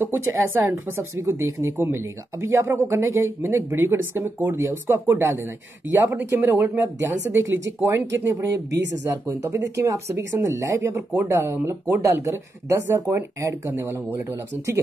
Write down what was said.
तो कुछ ऐसा इंटरफेस आप सभी को देखने को मिलेगा। अभी यहाँ पर आपको करना क्या है, मैंने एक वीडियो को डिस्क्रिप्शन में कोड दिया उसको आपको डाल देना है। यहाँ पर देखिए मेरे वॉलेट में आप ध्यान से देख लीजिए कॉइन कितने पड़े हैं, 20,000 कॉइन। तो अभी देखिए मैं आप सभी के सामने लाइव यहाँ पर कोड डालकर 10,000 कॉइन ऐड करने वाला हूँ वॉलेट वाला ऑप्शन, ठीक है।